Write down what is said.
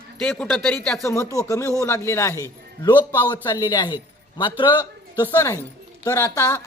ते कुठंतरी त्याचं महत्त्व कमी होऊ लागलेलं आहे, लोप पावत चाललेले आहेत. मात्र तसं नाही, तर आता.